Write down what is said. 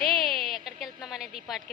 ఎక్కడికి వెళ్తున్నాం అనేది ఈ పాటికి.